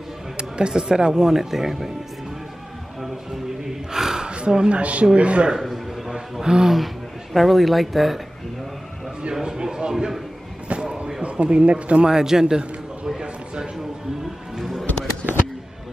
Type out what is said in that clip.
That's the set I wanted there, babies. So I'm not sure yet. But I really like that. It's gonna be next on my agenda.